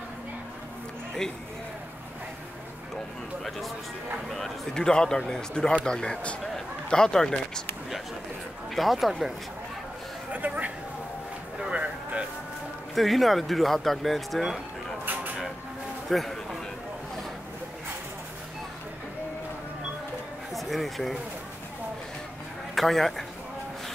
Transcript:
Hey. Don't move. I just switched it. You know, I just Hey, do the hot dog dance. Do the hot dog dance. The hot dog dance. You got to be here. The hot dog dance. I never heard that. Dude, you know how to do the hot dog dance, dude. Dude. It's anything. Cognac.